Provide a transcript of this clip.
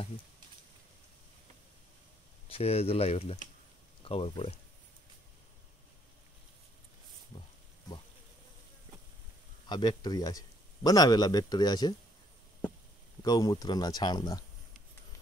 છે જલાયો એટલે ખબર પડે. આ બેક્ટેરિયા છે, બનાવેલા બેક્ટેરિયા છે ગૌમૂત્રના છાણના.